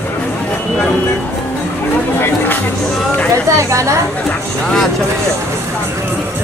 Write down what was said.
कैसा है गाना? हाँ, अच्छा नहीं है।